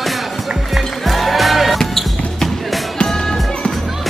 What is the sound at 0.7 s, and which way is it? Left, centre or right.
Music, centre.